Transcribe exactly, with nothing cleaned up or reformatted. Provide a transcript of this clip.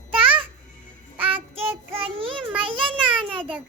పాకేకని మళ్ళీ నాన్న దగ్గర.